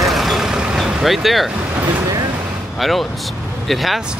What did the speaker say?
Right there. Is there? I don't, it has